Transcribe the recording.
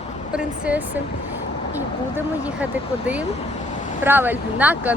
Принцеси. І будемо їхати куди? Правильно, на